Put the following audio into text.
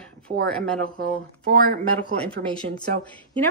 For medical information. So you never